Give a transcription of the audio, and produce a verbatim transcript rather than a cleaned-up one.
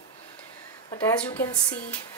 But as you can see,